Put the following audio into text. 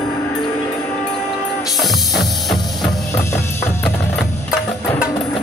(no speech)